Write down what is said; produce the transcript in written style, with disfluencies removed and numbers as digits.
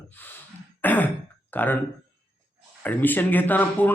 कारण ॲडमिशन घेताना पूर्ण.